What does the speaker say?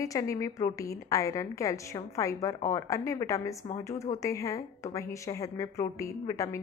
चने में protein, iron, calcium, fibre और अन्य विटामिन मौजूद होते हैं, तो वहीं शहद में प्रोटीन, विटामिन।